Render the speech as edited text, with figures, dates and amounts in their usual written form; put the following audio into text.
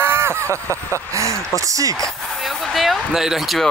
Wat ziek. Wil je ook wat deo? Nee, dankjewel.